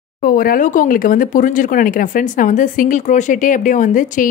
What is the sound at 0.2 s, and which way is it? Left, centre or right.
Speech, left.